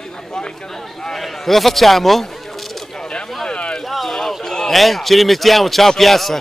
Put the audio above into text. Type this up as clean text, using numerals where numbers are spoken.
Cosa facciamo? Ci rimettiamo, ciao Piazza.